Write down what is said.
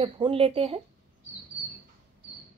भून लेते हैं।